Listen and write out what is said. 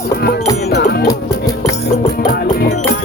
লাগে না।